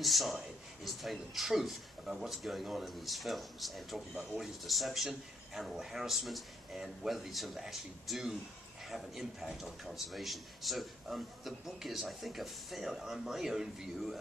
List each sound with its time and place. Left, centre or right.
0.0 s a man's voice: centre
4.1 s speech: centre
4.6 s a man's voice: centre